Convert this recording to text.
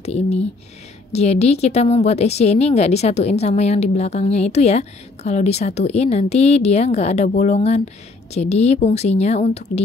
Ini. Jadi kita membuat SC ini nggak disatuin sama yang di belakangnya itu ya. Kalau disatuin nanti dia nggak ada bolongan. Jadi fungsinya untuk